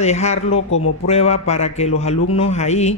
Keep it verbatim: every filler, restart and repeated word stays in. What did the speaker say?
Dejarlo como prueba para que los alumnos ahí.